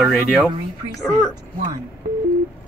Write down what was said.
Radio. Memory preset 1.